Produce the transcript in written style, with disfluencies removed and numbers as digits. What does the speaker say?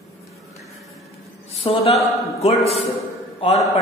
So the goods or